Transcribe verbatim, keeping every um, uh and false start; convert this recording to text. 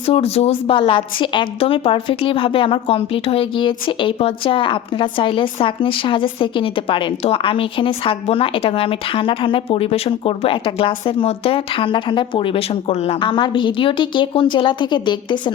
লিচুর জুস বা লাচ্ছি একদমই পারফেক্টলিভাবে আমার কমপ্লিট হয়ে গিয়েছে। এই পর্যায়ে আপনারা চাইলে ছাঁকনির সাহায্যে সেকে নিতে পারেন। তো আমি এখানে ছাঁকবো না, এটা আমি ঠান্ডা ঠান্ডায় পরিবেশন করব। একটা গ্লাসের মধ্যে ঠান্ডা ঠান্ডায় পরিবেশন করলাম। আমার ভিডিওটি কে কোন জেলা থেকে দেখতেছেন।